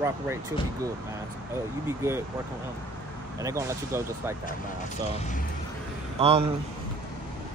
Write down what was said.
Cooperate, you'll be good, man. You be good working with him, and they're gonna let you go just like that, man. So,